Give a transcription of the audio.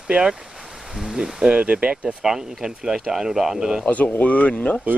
Berg. Der Berg der Franken kennt vielleicht der ein oder andere. Ja, also Rhön, ne?